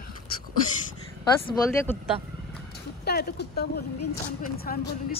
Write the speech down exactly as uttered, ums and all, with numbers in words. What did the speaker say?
बस बोल दिया कुत्ता। कुत्ता है तो कुत्ता बोलूंगी, इंसान को इंसान बोलूंगी।